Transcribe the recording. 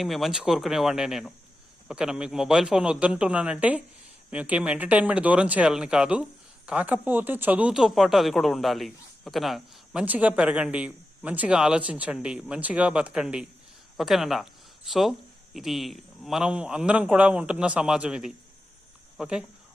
మీ మంచి కోరుకునేవాడినే నేను. ఓకేనా? మీకు మొబైల్ ఫోన్ వద్దంటున్నానంటే మీకేం ఎంటర్టైన్మెంట్ దూరం చేయాలని కాదు, కాకపోతే చదువుతో పాటు అది కూడా ఉండాలి. ఓకేనా? మంచిగా పెరగండి, మంచిగా ఆలోచించండి, మంచిగా బతకండి. ఓకేనా? సో ఇది మనం అందరం కూడా ఉంటున్న సమాజం ఇది. ఓకే.